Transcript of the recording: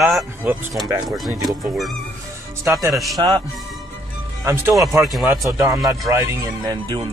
Whoops, going backwards. I need to go forward. Stopped at a shop. I'm still in a parking lot, so I'm not driving and doing.